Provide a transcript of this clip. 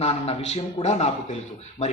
విషయం కూడా నాకు తెలుసు. మరి.